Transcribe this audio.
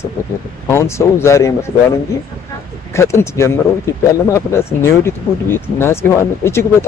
የለም። አሁን ሰው ዛሬ ይመስለዋል እንጂ ከጥንት ጀምሮ ኢትዮጵያን ለማፍረስ እነ ዮዲት ጉዲት እና አፄ ዮሐንስ እጅግ በጣም።